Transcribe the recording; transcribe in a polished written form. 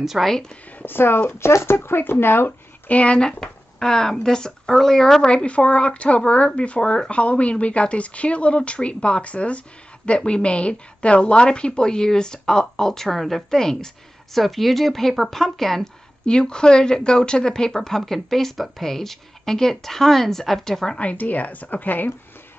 Right? So just a quick note, in this earlier, right before October, before Halloween, we got these cute little treat boxes that we made that a lot of people used alternative things. So if you do Paper Pumpkin, you could go to the Paper Pumpkin Facebook page and get tons of different ideas, okay?